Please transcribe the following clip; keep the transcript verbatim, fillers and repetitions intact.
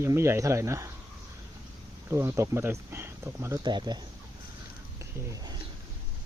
ยังไม่ใหญ่เท่าไหร่นะ ร่วงตกมาแต่ตกมาแล้วแตกเลย โอเค